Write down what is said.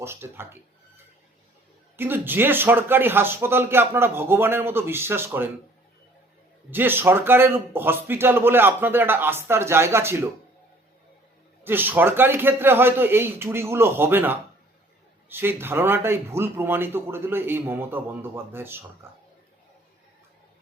কষ্টে থাকে। কিন্তু যে সরকারি হাসপাতালকে আপনারা ভগবানের মতো বিশ্বাস করেন, যে সরকারের হসপিটাল বলে আপনাদের একটা আস্থার জায়গা ছিল, যে সরকারি ক্ষেত্রে হয়তো এই চুরিগুলো হবে না, সেই ধারণাটাই ভুল প্রমাণিত করে দিল এই মমতা বন্দ্যোপাধ্যায়ের সরকার।